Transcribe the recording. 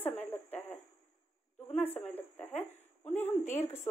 समय लगता है, दुगना समय लगता है, उन्हें हम दीर्घ स्वर।